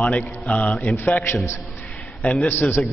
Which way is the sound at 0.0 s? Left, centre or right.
Left.